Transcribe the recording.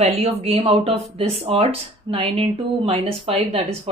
Value of game out of this odds, 9 into minus 5, that is